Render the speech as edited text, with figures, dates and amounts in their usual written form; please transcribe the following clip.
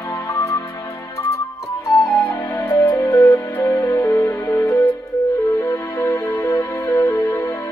(no speech)